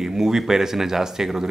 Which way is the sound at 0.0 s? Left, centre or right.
Centre.